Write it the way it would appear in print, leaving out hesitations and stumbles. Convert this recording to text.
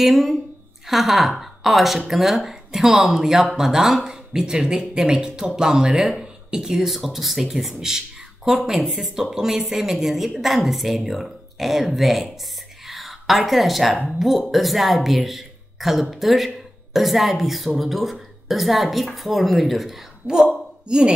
Haha, A şıkkını devamını yapmadan bitirdik. Demek ki toplamları 238'miş. Korkmayın, siz toplamayı sevmediğiniz gibi ben de sevmiyorum. Evet. Arkadaşlar bu özel bir kalıptır, özel bir sorudur, özel bir formüldür. Bu yine